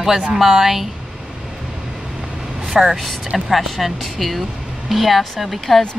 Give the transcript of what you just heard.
Was my first impression too. Yeah, so because